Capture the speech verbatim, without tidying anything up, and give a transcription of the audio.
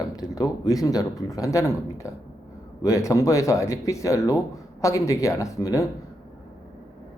사람들도 의심자로 분류를 한다는 겁니다. 왜? 정부에서 아직 피씨알로 확인되지 않았으면은.